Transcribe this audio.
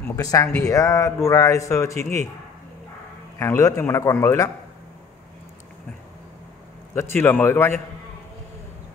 Một cái sang đĩa Dura-Ace 9000, hàng lướt nhưng mà nó còn mới lắm, rất chi là mới các bác nhé.